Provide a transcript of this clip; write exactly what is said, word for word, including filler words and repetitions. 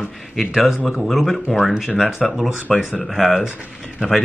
It does look a little bit orange, and that's that little spice that it has. And if I